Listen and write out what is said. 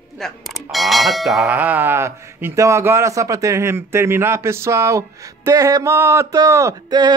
Não. Ah, tá. Então agora, só pra terminar, pessoal. Terremoto!